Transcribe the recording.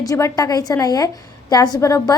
अजिबात टाकायचं नाही आहे. त्याचबरोबर.